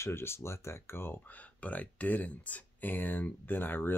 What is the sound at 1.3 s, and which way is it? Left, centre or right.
Speech, left.